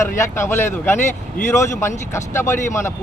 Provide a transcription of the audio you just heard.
React అవ్వలేదు. కానీ ఈరోజు మంచి కష్టపడి మన.